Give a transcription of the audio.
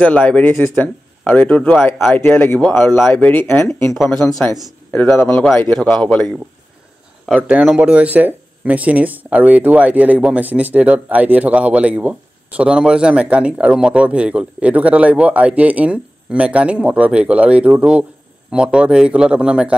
Library assistant আৰু এইটোতো ITI লাগিব আৰু library and information science, এইটো তাত আপোনালোকৰ ITI থকা হ'ব লাগিব। আৰু 13 নম্বৰটো হৈছে মেচিনিষ্ট আৰু এইটোও ITI লাগিব, মেচিনিষ্ট ট্ৰেডত ITI থকা হ'ব লাগিব। 14 নম্বৰ হৈছে মেকানিক আৰু মটৰ ভেহিকল, এইটো ক্ষেত্ৰত লাগিব ITI in mechanic motor vehicle আৰু এইটোতো মটৰ ভেহিকলত আপোনাৰ মেকানিক।